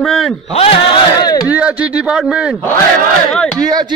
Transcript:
PHE department, PHE।